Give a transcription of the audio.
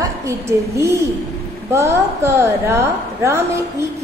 इडली। ब क रा, रा में ई की।